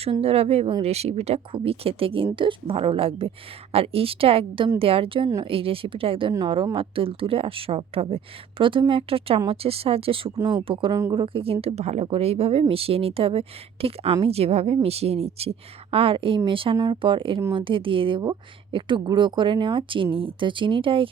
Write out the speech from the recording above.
সুন্দর হবে এবং রেসিপিটা খুবই খেতে কিন্তু ভালো লাগবে। আর ইস্টটা একদম দেওয়ার জন্য এই রেসিপিটা একদম নরম আর তুলতুলে আর সফট হবে। প্রথমে একটা চামচের সাহায্যে শুকনো উপকরণগুলোকে কিন্তু ভালো করে এইভাবে মিশিয়ে নিতে হবে, ঠিক আমি যেভাবে মিশিয়ে নিচ্ছি। আর এই মেশানোর পর এর মধ্যে দিয়ে দেব একটু গুঁড়ো করে নেওয়া চিনি। তো চিনিটা।